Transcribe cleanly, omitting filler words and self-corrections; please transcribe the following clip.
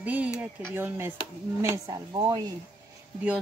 Día que Dios me salvó y Dios.